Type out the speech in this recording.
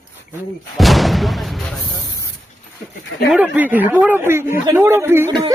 মুরব্বি মুরব্বি মুরব্বি।